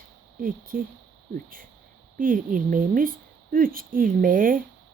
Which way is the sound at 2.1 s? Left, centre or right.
Right.